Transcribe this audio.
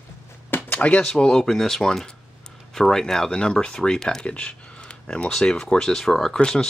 I guess we'll open this one for right now, the number 3 package. And we'll save, of course, this for our Christmas.